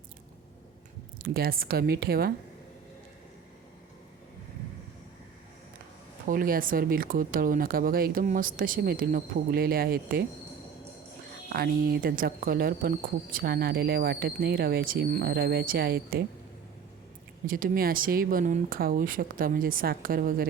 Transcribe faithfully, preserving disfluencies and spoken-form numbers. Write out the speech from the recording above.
Gas कमी ठेवा, फुल गॅसवर बिलकुल तळू नका. बघा एकदम मस्त असे मैत्रिणी फुगलेले आहेत ते आणि त्यांचा कलर पण खूप छान आलेला आहे. वाटत नाही रव्याची रव्याचे आहेत ते. म्हणजे तुम्ही असेही बनवून खाऊ शकता, म्हणजे साखर वगैरे.